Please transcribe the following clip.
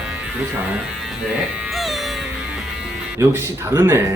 그렇지 않아요? 네. 역시 다르네.